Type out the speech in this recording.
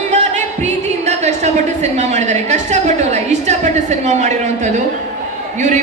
ತುಂಬಾನೇ ಪ್ರೀತಿಯಿಂದ ಕಷ್ಟಪಟ್ಟು ಸಿನಿಮಾ ಮಾಡಿದ್ದಾರೆ. ಕಷ್ಟಪಟ್ಟು ಅಲ್ಲ, ಇಷ್ಟಪಟ್ಟು ಸಿನಿಮಾ ಮಾಡಿರುವಂಥದ್ದು ಇವ್ರು.